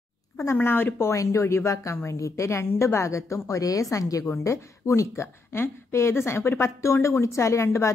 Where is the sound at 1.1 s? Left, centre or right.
Left.